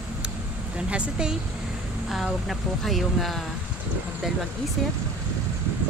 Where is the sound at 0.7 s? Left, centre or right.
Centre.